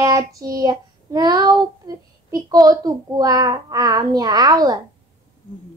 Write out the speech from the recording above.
A tia não picou a minha aula.